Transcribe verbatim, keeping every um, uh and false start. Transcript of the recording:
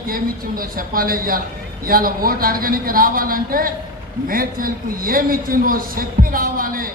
ఏమిచ్చిందో చెప్పాలి. ఇవాళ ఇవాళ ఓటు అడగనికి రావాలంటే మేడ్చల్కు ఏమిచ్చిందో చెప్పి రావాలి.